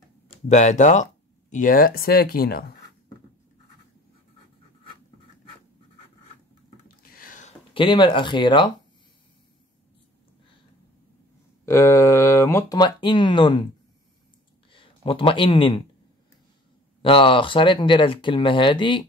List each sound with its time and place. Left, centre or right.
0.5 s speech: left
7.1 s a sound: left; by 8.7 s centre
11.6 s speech: centre
14.7 s speech: left
17.0 s speech: left